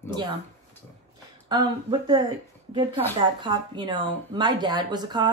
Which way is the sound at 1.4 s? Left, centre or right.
Centre.